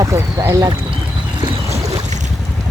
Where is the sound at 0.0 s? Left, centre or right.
Right.